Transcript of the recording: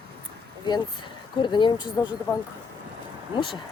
Więc kurde, nie wiem, czy zdążę do banku. Muszę.